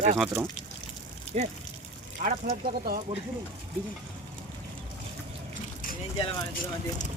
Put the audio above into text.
ప్రతి సంవత్సరం. ఆడ.